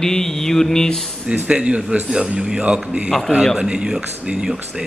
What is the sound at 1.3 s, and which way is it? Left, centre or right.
Speech, right.